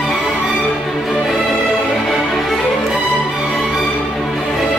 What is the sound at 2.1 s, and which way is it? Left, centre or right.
Music, centre.